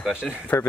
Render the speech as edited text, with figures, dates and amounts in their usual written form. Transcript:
Question? Purpose.